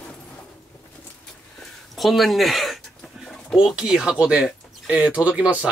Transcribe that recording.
こんなにね、大きい箱で、届きました。